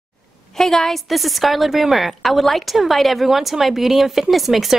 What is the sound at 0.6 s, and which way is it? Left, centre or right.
A woman's voice, centre.